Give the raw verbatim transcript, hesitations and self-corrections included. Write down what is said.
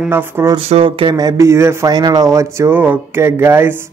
And half crores. Okay, maybe ఇదే final అవ్వచ్చు. Okay guys.